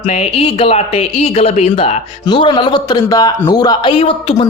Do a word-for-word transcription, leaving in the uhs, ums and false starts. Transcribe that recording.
ಈ ಗಲಾಟೆ, ಈ ಗಲಭೆಯಿಂದ ನೂರ ನಲವತ್ತರಿಂದ ನೂರ ಐವತ್ತು ಮಂದಿ.